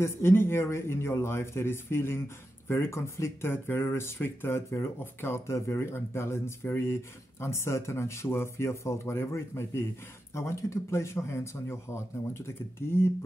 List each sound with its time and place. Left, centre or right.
0.0 s a man's voice: left